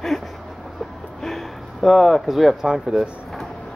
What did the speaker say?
Because we have time for this.